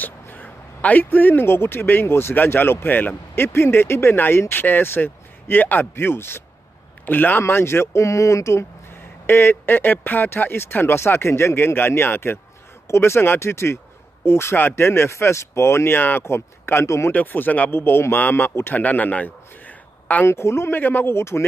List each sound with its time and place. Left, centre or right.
0.0 s speech: left
7.1 s speech: left
7.4 s speech: left
9.2 s speech: left
12.8 s speech: left
17.1 s speech: left
17.6 s speech: left
18.8 s speech: left
20.2 s speech: left
20.7 s speech: left